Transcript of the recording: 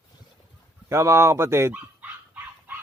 Kaya mga kapatid,